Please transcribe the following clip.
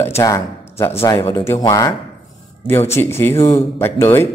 Đại tràng, dạ dày và đường tiêu hóa, điều trị khí hư, bạch đới.